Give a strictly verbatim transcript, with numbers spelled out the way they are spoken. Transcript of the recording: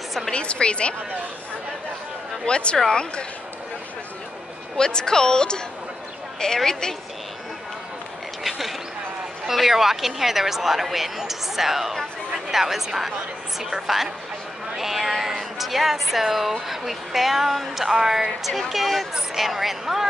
Somebody's freezing. What's wrong? What's cold? Everything. Everything. When we were walking here, there was a lot of wind, so that was not super fun. And yeah, so we found our tickets and we're in line.